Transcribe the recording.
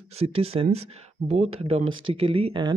citizens both domestically and